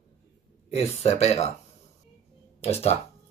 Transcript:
Y se pega. Está.